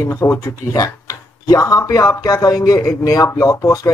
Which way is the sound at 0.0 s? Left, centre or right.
Left.